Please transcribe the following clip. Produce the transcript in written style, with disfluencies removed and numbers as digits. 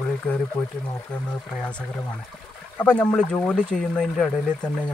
കയറി പോയിട്ട് നോക്കുക എന്നത് പ്രയാസകരമാണ്. അപ്പം നമ്മൾ ജോലി ചെയ്യുന്നതിന്റെ ഇടയിൽ തന്നെ.